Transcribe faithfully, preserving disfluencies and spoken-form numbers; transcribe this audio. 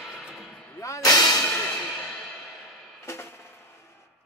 Ja ne vidim se.